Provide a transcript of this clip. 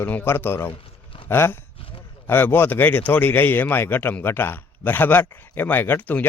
હું કરતો રહું. હા, હવે બોત ગઈ થોડી રહી, એમાંય ઘટમ ઘટા, બરાબર, એમાંય ઘટતું.